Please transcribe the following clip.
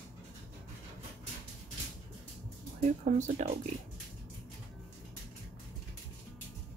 Here comes the doggy.